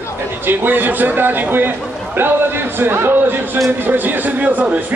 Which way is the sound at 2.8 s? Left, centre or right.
Right.